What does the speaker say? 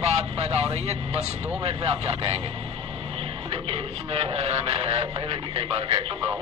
बात पैदा हो रही है, बस 2 मिनट में आप क्या कहेंगे? देखिए, इसमें मैं पहले भी कई बार कह चुका हूँ।